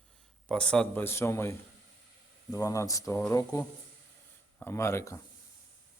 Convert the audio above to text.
Passat B7 12 року. Америка.